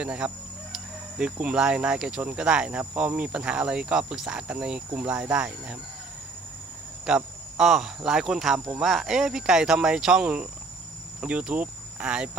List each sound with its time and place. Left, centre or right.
0.0 s speech: centre
7.1 s speech: centre